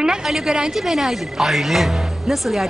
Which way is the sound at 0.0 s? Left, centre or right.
Centre.